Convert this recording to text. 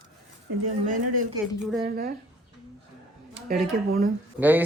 എന്റെ അമ്മേനോട് കയറ്റിക്കൂടെ ഇടയ്ക്ക് പോണു.